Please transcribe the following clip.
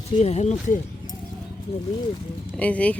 এই যে।